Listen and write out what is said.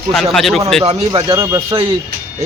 তান কাজের উপরে। আমি বাজারের ব্যবসায়ী।